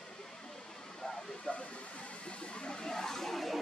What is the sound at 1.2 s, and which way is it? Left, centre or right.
Vehicle, left.